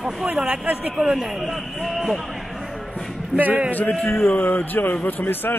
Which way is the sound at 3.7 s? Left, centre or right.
Left.